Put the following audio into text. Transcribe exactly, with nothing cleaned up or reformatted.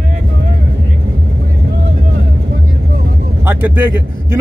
I could dig it. You know.